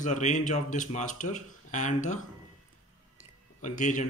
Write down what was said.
The range of this master and the gauge.